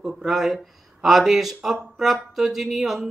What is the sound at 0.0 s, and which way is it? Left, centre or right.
Speech, centre.